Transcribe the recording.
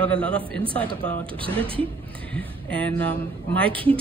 Got a lot of insight about agility, and my key